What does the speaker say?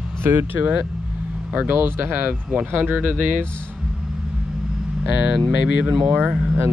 Food to it. Our goal is to have 100 of these and maybe even more, and